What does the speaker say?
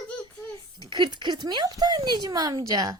Kırt kırt mı yaptı anneciğim amca?